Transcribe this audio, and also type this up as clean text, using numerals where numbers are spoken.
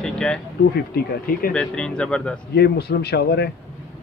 ठीक है। 250 का, ठीक है। बेहतरीन, ज़बरदस्त। ये मुस्लिम शावर है।